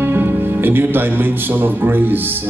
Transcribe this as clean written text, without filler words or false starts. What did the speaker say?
A new dimension of grace.